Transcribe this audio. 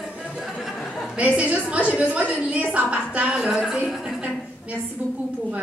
Mais c'est juste, moi, j'ai besoin d'une liste en partant, là, tu sais. Merci beaucoup pour.